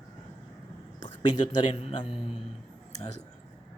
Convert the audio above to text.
Pakipindot na rin ang